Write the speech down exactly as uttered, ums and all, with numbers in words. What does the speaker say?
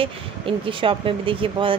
इनकी शॉप में भी देखिए बहुत।